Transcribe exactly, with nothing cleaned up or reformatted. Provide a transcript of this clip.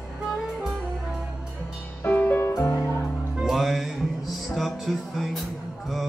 Why stop to think of